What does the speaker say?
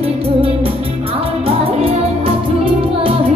Apa yang aku mau.